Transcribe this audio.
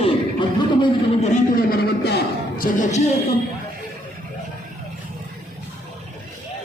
అద్భుతమైనటువంటి రీతిలో మనమంతా.